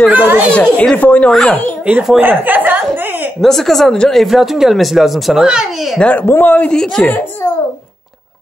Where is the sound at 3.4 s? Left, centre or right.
Centre.